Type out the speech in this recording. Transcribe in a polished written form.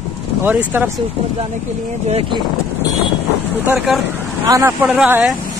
और इस तरफ से उस तरफ जाने के लिए जो है कि उतर कर आना पड़ रहा है।